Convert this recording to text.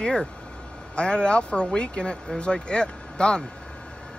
Year. I had it out for a week and it was like, it done.